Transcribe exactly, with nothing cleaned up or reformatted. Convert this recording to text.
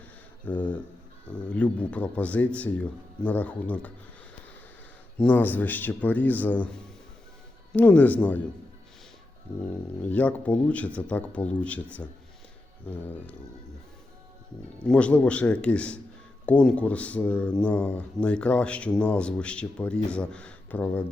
Е, Любу пропозицію на рахунок назви щепоріза. Ну, не знаю. М, Як получиться, так получиться. Е, Можливо, ще якийсь конкурс е, на найкращу назву щепоріза проведу.